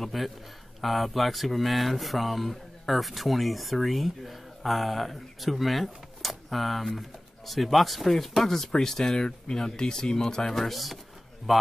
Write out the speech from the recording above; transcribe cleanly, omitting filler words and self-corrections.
Bit. Black Superman from Earth 23. Superman. See, box is pretty standard, you know, DC multiverse.